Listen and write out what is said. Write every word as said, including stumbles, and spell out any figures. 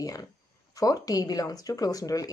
ആണ് for t belongs to closed interval.